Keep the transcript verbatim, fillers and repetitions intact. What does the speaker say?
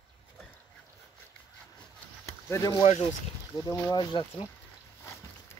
በደሙ ዋዣው እስኪ በደሙ ዋዣት ነው።